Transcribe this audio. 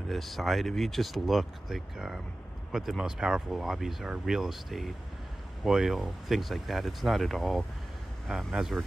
Side. If you just look like what the most powerful lobbies are, real estate, oil, things like that, it's not at all, as we're